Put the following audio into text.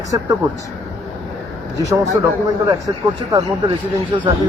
অ্যাকসেপ্টও করছে। যে সমস্ত ডকুমেন্ট ওরা অ্যাকসেপ্ট করছে, তার মধ্যে রেসিডেন্সিয়াল।